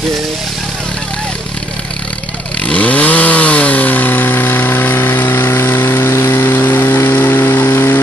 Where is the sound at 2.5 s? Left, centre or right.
Left.